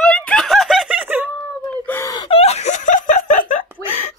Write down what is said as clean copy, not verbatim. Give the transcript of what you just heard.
My god! Oh my god! Wait.